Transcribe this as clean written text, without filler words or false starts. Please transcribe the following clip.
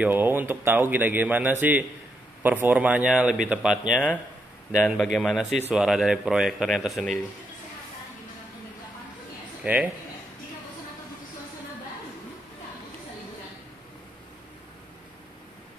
Untuk tahu gimana sih performanya lebih tepatnya dan bagaimana sih suara dari proyektornya tersendiri. Oke.